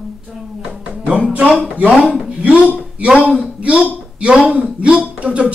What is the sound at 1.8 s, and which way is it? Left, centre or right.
Speech, right.